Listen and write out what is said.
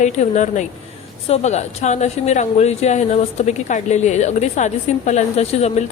काही ठेवणार नाही. सो बघा, छान अशी मी रांगोळी जी आहे ना मस्तपैकी काढलेली आहे. अगदी साधी सिंपल आणि जशी जमेल.